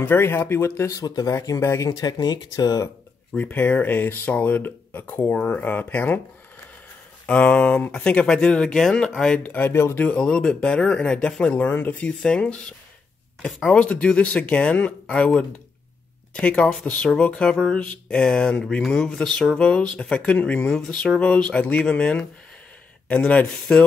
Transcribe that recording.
I'm very happy with this, with the vacuum bagging technique to repair a solid core panel. I think if I did it again, I'd be able to do it a little bit better, and I definitely learned a few things. If I was to do this again, I would take off the servo covers and remove the servos. If I couldn't remove the servos, I'd leave them in, and then I'd fill.